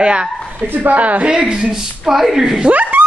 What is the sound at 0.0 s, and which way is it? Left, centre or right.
Speech, right.